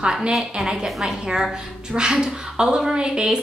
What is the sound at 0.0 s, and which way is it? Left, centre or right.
A woman's voice, centre.